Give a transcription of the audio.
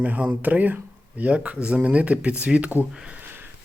Megane 3, як замінити підсвітку.